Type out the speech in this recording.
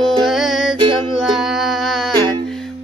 Words of life.